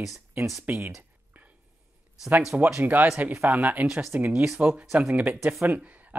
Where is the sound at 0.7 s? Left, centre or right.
Right.